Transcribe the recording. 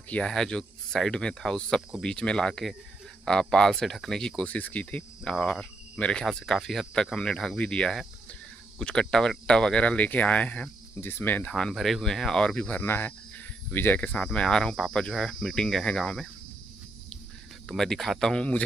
किया है, जो साइड में था उस सबको बीच में लाके पाल से ढकने की कोशिश की थी और मेरे ख्याल से काफ़ी हद तक हमने ढक भी दिया है। कुछ कट्टा वट्टा वगैरह लेके आए हैं जिसमें धान भरे हुए हैं और भी भरना है। विजय के साथ मैं आ रहा हूँ, पापा जो है मीटिंग गए हैं गांव में, तो मैं दिखाता हूँ। मुझे।